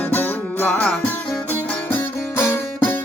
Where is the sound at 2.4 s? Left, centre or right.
Left.